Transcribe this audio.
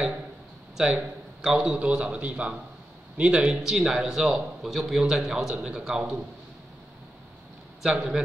在高度多少的地方，你等于进来的时候，我就不用再调整那个高度，这样有没有？